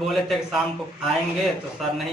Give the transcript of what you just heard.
बोले थे कि शाम को आएंगे तो सर नहीं।